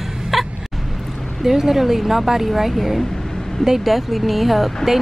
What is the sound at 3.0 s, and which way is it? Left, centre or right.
Vehicle, centre.